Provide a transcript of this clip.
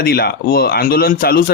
दिला व आंदोलन चालूच.